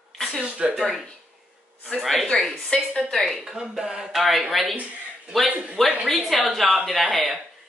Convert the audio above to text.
2, 3. 6 to 3. 6 to 3. Come back. All right, ready? What retail job did I have?